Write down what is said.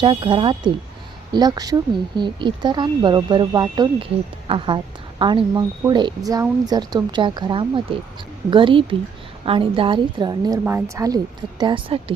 घरातील लक्ष्मी ही इतरांबरोबर वाटून घेत आहात आणि मग पुढे जाऊन जर तुमच्या घरामध्ये गरिबी आणि दारिद्र्य निर्माण झाले तर त्यासाठी.